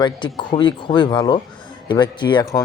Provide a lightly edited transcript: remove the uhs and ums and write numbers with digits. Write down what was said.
বাইকটি খুবই খুবই ভালো। এই বাইকটি এখন।